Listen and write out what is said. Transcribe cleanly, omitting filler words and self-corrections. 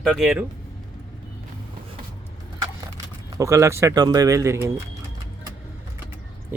Gear 1,90,000 తిరిగింది.